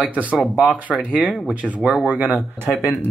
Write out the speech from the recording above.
Like this little box right here, which is where we're gonna type in